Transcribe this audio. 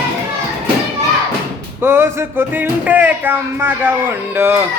కోసుకు తింటే కమ్మగా ఉండు.